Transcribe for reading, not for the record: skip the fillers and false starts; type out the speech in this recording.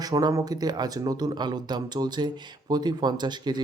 সোনামুখীতে আজ নতুন আলুর দাম চলছে প্রতি 50 কেজি।